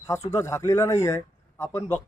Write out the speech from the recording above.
हा सुद्धा झाकलेला नाही आहे. आपण बघ.